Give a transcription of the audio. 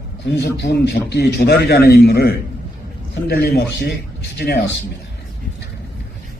군수품 적기 조달이라는 임무를 흔들림 없이 추진해 왔습니다.